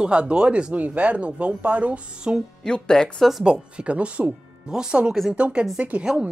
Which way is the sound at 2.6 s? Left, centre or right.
Centre.